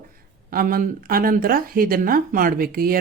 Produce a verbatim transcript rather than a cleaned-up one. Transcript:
ಅಮನ್ ಅನಂತರ ಇದನ್ನು ಮಾಡಬೇಕು.